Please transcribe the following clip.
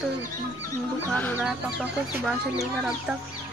तो बुखार हो रहा है पापा को सुबह से लेकर अब तक।